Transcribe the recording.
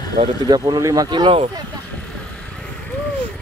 Baru 35 kilo.